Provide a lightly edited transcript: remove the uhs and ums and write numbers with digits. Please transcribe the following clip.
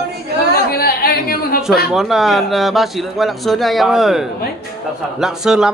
Chuẩn món ba chỉ lợn quay Lạng Sơn nha anh em ơi. Lạng Sơn lắm.